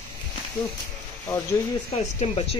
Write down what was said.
और जो ये इसका स्टेम बचे।